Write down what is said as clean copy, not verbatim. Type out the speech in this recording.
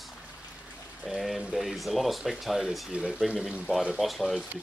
And there's a lot of spectators here. They bring them in by the busloads.